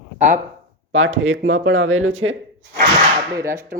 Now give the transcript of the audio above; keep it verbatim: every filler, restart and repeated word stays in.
આ પાઠ એકમાં પણ આવેલું છે. આપણે રાષ્ટ્ર.